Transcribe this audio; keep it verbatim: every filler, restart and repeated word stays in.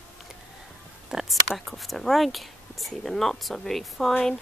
That's back of the rug. You can see the knots are very fine.